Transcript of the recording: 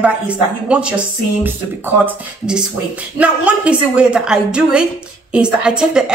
Is that you want your seams to be cut this way. Now, one easy way that I do it is that I take the